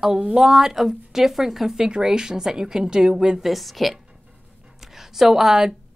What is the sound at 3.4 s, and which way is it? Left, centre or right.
Speech, centre.